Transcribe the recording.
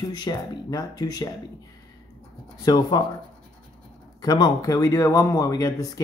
Too shabby, not too shabby. So far. Come on, can we do it one more? We got the